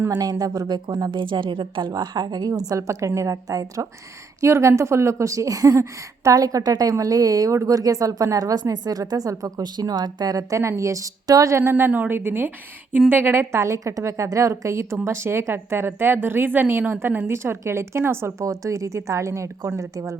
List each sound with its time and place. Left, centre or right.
0.1 s speech: right
0.7 s a woman's voice: right
2.6 s a woman's voice: right
11.5 s a woman's voice: right
18.4 s a woman's voice: right